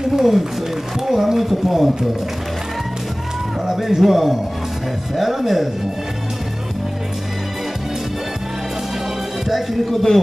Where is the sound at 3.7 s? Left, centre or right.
Centre.